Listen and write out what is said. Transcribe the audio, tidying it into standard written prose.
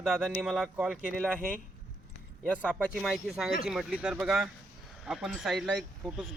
दादांनी मला कॉल केलेला आहे. या सापाची माहिती सांगायची म्हटली तर बघा, आपण साईडला एक फोटो.